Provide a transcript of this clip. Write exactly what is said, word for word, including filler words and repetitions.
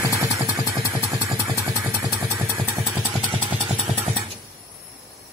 (no speech)